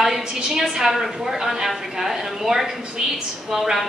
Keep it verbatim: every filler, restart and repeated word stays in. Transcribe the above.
Teaching us how to report on Africa in a more complete, well-rounded